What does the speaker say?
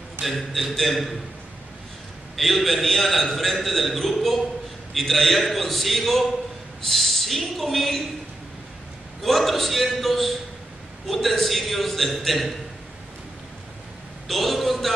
Del templo. Ellos venían al frente del grupo y traían consigo 5,400 utensilios del templo. Todo contaba.